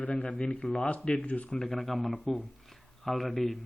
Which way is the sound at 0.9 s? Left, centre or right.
Left.